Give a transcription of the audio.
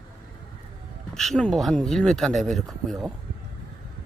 키는 뭐 한 1m 내외로 크고요.